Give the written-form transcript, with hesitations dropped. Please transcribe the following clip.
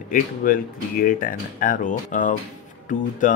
It will create an arrow to the